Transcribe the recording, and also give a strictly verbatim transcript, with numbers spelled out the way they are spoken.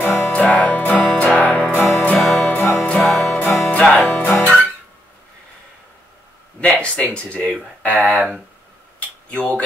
Up, down, up, down, up, down, up, down, up, down, up. Next thing to do, um, you're